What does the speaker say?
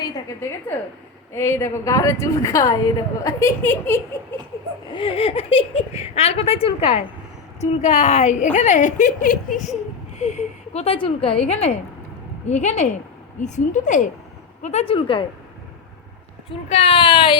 থাকে দেখেছো? এই দেখো গাড়ে চুলকায়, এই দেখো। আর কোথায় চুলকায়? চুলকায় এখানে। কোথায় চুলকায়? এখানে, এখানে, এই শুনটুতে। কোথায় চুলকায়? চুলকায়।